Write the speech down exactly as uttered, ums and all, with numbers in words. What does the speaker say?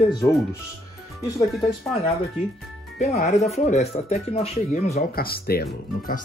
Tesouros. Isso daqui está espalhado aqui pela área da floresta, até que nós cheguemos ao castelo. No castelo.